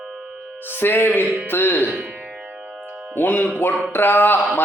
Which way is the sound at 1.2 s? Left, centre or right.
Right.